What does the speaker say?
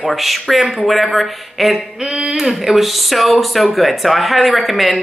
or shrimp or whatever, and it was so, so good. So I highly recommend.